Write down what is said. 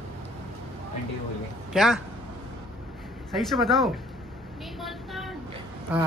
क्या सही से बताओ। हाँ।